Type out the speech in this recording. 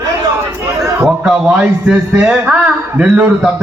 ఒక్క వాయిస్ చేస్తే నెల్లూరు.